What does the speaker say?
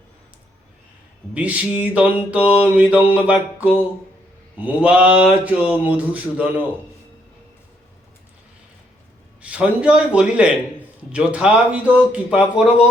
বিষীদন্তমিদং বাক্য মুবাচ মধুসূদন। সঞ্জয় বলিলেন, যথাবিধ কৃপাপরব।